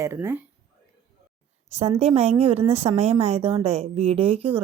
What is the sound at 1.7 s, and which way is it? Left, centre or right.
A woman's voice, right.